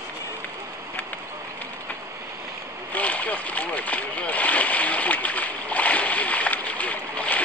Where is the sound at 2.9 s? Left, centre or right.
Centre.